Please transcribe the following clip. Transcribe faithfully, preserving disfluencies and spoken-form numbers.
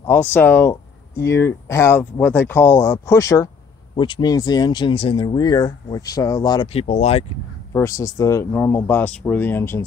Also, you have what they call a pusher, which means the engine's in the rear, which a lot of people like, versus the normal bus where the engine's